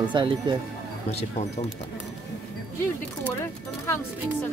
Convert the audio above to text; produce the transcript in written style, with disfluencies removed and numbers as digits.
Så här lite marsipantomtar. Juldekorer, de handspritsade.